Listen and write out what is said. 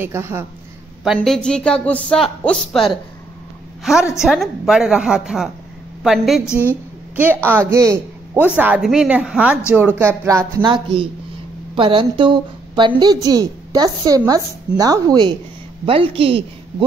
कहा। पंडित जी का गुस्सा उस पर हर क्षण बढ़ रहा था। पंडित जी के आगे उस आदमी ने हाथ जोड़कर प्रार्थना की, परंतु पंडित जी टस से मस न हुए, बल्कि।